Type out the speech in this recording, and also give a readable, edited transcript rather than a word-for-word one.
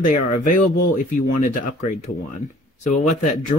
They are available if you wanted to upgrade to one. So we'll let that